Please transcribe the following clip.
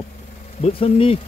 Bi·sani.